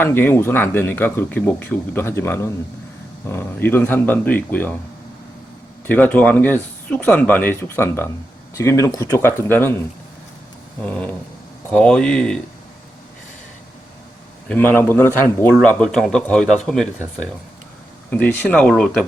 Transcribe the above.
환경이 우선 안 되니까 그렇게 못 키우기도 하지만은 이런 산반도 있고요. 제가 좋아하는 게 쑥산반이에요. 쑥산반. 지금 이런 구쪽 같은 데는 거의 웬만한 분들은 잘 몰라볼 정도 거의 다 소멸이 됐어요. 근데 이 신화 올라올 때.